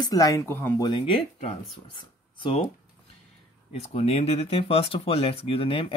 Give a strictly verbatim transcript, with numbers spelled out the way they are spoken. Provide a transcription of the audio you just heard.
इस लाइन को हम बोलेंगे ट्रांसवर्सल। सो, इसको नेम दे देते हैं। First of all let's give the name.